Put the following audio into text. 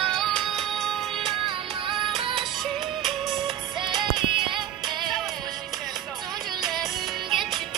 My mama, she would say, don't you let 'em get you.